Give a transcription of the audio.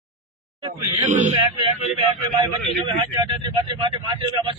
21, 21, 21, 21, 22, 25, 26, 27, 38, 32, 32, 35 રૂપિયા.